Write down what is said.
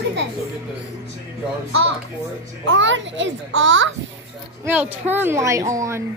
Look at this. Off. On is off? No, turn light on.